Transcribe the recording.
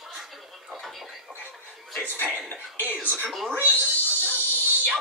Okay. This pen is real.